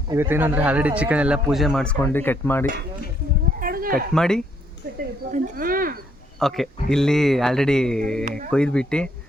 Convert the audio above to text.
ಇವತ್ತೇನು ಅಂದರೆ already chicken ಎಲ್ಲ ಪೂಜೆ ಮಾಡಿಸ್ಕೊಂಡು ಕಟ್ ಮಾಡಿ ಓಕೆ, ಇಲ್ಲಿ ಆಲ್ರೆಡಿ ಕೊಯ್ದುಬಿಟ್ಟು.